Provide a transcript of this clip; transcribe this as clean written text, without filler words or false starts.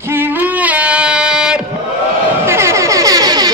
Kilua.